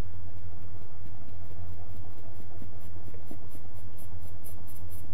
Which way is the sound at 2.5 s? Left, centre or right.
Right.